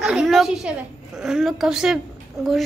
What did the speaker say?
हम लोग कब से।